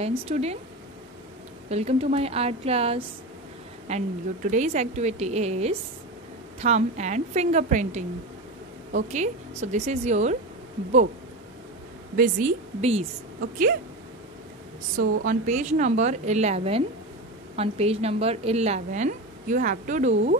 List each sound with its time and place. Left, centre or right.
0.0 s a woman's voice: right
1.7 s a woman's voice: right
12.2 s a woman's voice: right
15.2 s a woman's voice: right